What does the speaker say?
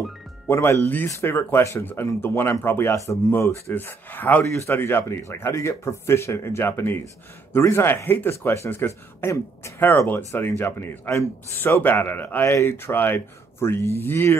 One of my least favorite questions, and the one I'm probably asked the most, is how do you study Japanese? Like, how do you get proficient in Japanese? The reason I hate this question is because I am terrible at studying Japanese. I'm so bad at it. I tried for years.